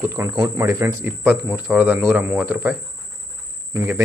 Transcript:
ಕೂತ್ಕೊಂಡು ಕೌಂಟ್ ಮಾಡಿ ಫ್ರೆಂಡ್ಸ್, 23,130 ರೂಪಾಯಿ ನಿಮಗೆ.